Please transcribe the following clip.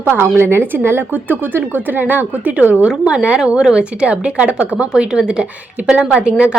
அவங்கள நினச்சி நல்லா குத்து குத்துன்னு குத்துனேன்னா குத்திட்டு ஒரு மணி நேரம் ஊற வச்சுட்டு அப்படியே கடை பக்கமாக போயிட்டு வந்துட்டேன். இப்போல்லாம் பார்த்தீங்கன்னா.